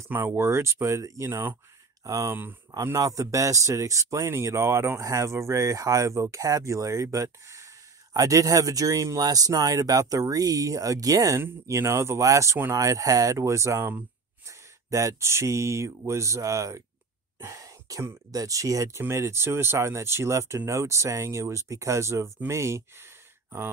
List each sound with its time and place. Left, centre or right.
0.1 s speech: right
2.0 s speech: right
11.3 s speech: right
17.4 s sigh: right
18.3 s speech: right